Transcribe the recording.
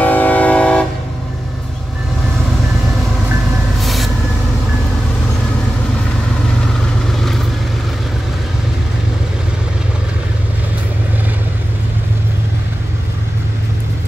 (no speech)